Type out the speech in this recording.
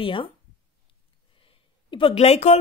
இப்போ கிளைகால்.